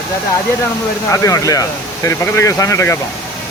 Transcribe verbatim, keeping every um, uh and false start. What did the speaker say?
ആദ്യമായിട്ടാണ് നമ്മൾ വരുന്നത്. ஆദ്യമായിട്ടിல்லையா? சரி, பக்கத்துல இருக்கிற சாமிகிட்ட கேட்போம்.